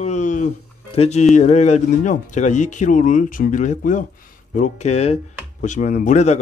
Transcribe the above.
돼지 LL갈비는요, 제가 2kg를 준비를 했고요. 이렇게 보시면 물에다가